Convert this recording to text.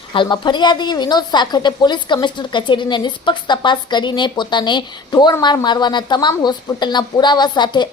હાલમાં ફરિયાદી Vinod સાખટે police commissioner કચેરીને નિષ્પક્ષ તપાસ કરીને પોતાને ઢોરમાર મારવાના તમામ હોસ્પિટલના પુરાવા સાથે.